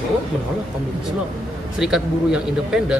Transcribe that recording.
Menolak Omnibus Law. Serikat buruh yang independen.